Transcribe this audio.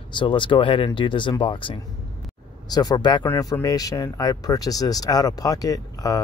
So let's go ahead and do this unboxing. So for background information, I purchased this out of pocket.